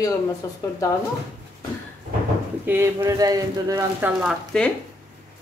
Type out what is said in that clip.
Io che mi sono scordato, perché pure lei è intollerante al latte.